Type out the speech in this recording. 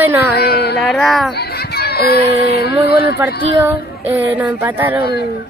Bueno, la verdad, muy bueno el partido, nos empataron.